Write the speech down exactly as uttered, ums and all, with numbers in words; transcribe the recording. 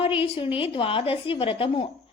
అంబరీషుని ద్వాదశి వ్రతము.